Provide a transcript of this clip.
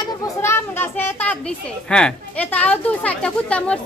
বছর আম গাছে তার দিছে। হ্যাঁ, এ তাও দুই চারটা কুত্তা মরছে।